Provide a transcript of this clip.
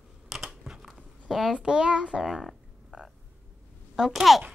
Here's the other. Okay.